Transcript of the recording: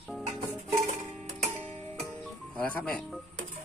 พอแล้วครับแม่